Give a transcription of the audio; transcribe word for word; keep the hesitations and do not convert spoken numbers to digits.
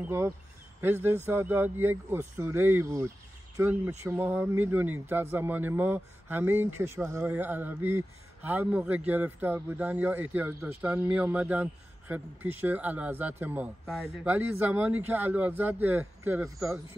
گفت پرزیدنت سادات یک اسطوره ای بود، چون شما می‌دونید در زمان ما همه این کشورهای عربی هر موقع گرفتار بودن یا احتیاج داشتن می آمدن پیش اعلیحضرت ما. بله. ولی زمانی که اعلیحضرت گرفتار.